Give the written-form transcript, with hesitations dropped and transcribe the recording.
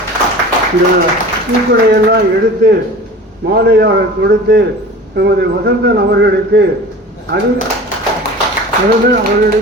இந்த பூக்களை எல்லாம் எடுத்து மாலையாக தொடுத்து நமது வசந்தன் அவர்களுக்கு.